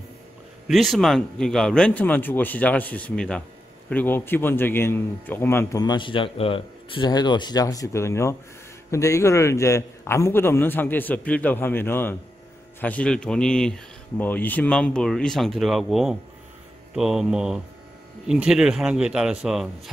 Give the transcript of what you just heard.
리스만, 그러니까 렌트만 주고 시작할 수 있습니다. 그리고 기본적인 조그만 돈만 투자해도 시작할 수 있거든요. 근데 이거를 이제 아무것도 없는 상태에서 build up 하면은 사실 돈이 뭐 20만 불 이상 들어가고 또 뭐 인테리어를 하는 거에 따라서.